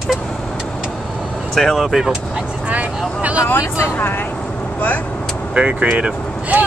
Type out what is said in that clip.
Say hello, people. Hi. Hello, I want to say hi. What? Very creative.